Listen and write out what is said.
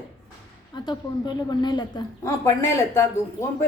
అత్త, ఫోన్పేలో పడినాయి లత. పడినాయి లత, ఫోన్పే.